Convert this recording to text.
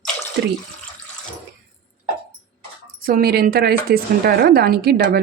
3. So మీరు ఎంత rice తీసుకుంటారో దానికి డబల్.